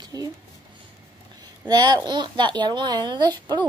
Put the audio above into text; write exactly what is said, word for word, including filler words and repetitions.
See? That one, that yellow one and this blue.